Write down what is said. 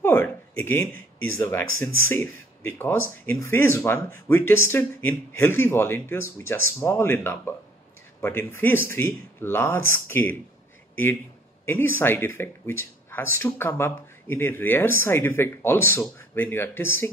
Third, again, is the vaccine safe? Because in phase 1, we tested in healthy volunteers which are small in number. But in phase 3, large scale, any side effect which has to come up in a rare side effect also when you are testing.